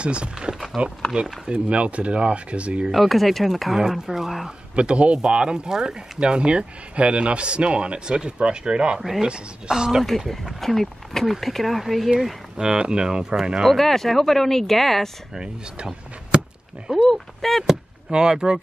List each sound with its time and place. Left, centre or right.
0.0 s speech: right
2.9 s speech: centre
4.0 s speech: centre
4.7 s speech: right
9.0 s speech: centre
10.0 s speech: centre
12.6 s speech: right
13.7 s speech: centre
15.3 s speech: right
16.9 s speech: centre
18.1 s speech: right